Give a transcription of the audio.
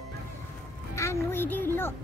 And we do lots.